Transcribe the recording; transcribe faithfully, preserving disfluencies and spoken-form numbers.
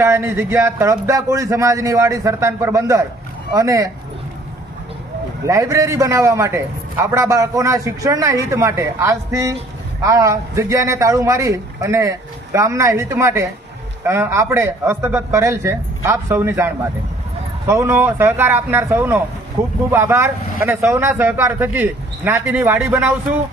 શાળાની જગ્યા તળપદા કોળી સમાજની વાડી સરતાનપર બંદર અને લાઇબ્રેરી બનાવવા માટે, આપણા બાળકોના શિક્ષણના હિત માટે આજથી આ જગ્યાને તાળું મારી અને ગામના હિત માટે અ, આપણે હસ્તગત કરેલ છે. આપ સૌની જાણ માટે સૌનો સહકાર આપનાર સૌનો ખૂબ ખૂબ આભાર અને સૌના સહકાર થકી જ્ઞાતિની વાડી બનાવશું.